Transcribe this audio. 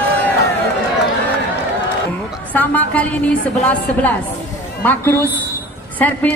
Sama kali ini 11-11. Makrus servis.